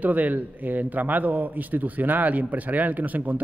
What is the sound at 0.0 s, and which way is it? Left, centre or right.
A man's voice, right.